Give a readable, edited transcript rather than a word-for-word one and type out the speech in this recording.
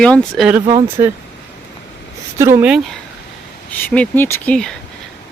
Rwący strumień, śmietniczki.